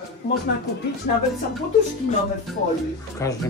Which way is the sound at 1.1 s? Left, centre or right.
Left.